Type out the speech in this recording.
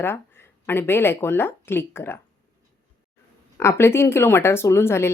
करा आणि बेल आयकॉनला क्लिक करा. आपले 3 किलो मटार सोलून झालेले.